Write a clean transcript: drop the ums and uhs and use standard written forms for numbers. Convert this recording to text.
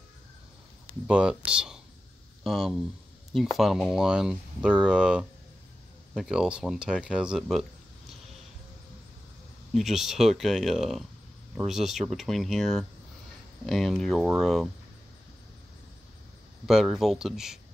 But you can find them online. They're I think LS1 Tech has it, but you just hook a resistor between here and your battery voltage.